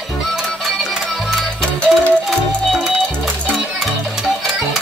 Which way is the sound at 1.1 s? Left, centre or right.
Centre.